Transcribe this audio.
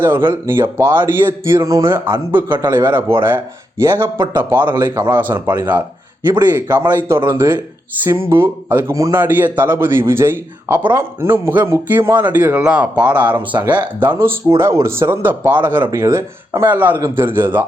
அவர்கள் நீங்கள் பாடியே தீரணும்னு அன்பு கட்டளை வேற போட ஏகப்பட்ட பாடல்களை கமலஹாசன் பாடினார். இப்படி கமலை தொடர்ந்து சிம்பு, அதுக்கு முன்னாடியே தளபதி விஜய், அப்புறம் இன்னும் மிக முக்கியமான நடிகர்கள்லாம் பாட ஆரம்பிச்சாங்க. தனுஷ் கூட ஒரு சிறந்த பாடகர் அப்படிங்கிறது நம்ம எல்லாருக்கும் தெரிஞ்சது தான்.